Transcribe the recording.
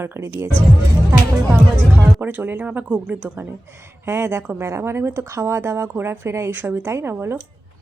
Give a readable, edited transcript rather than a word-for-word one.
তরকারি দিয়েছে। তারপরে পাওভাজি খাওয়ার পরে চলে এলাম আবার ঘুগনির দোকানে। হ্যাঁ দেখো, মেলা মানে তো খাওয়া দাওয়া ঘোরাফেরা এইসবই, তাই না বলো?